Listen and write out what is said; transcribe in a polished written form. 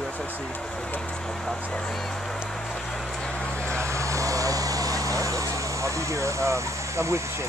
USIC. I'll be here. I'm with the Shannon.